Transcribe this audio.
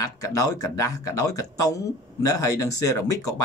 ក៏ដោយ ក្រដាសក៏ដោយ កតុងណា ហើយនឹងសេរ៉ាមិកក៏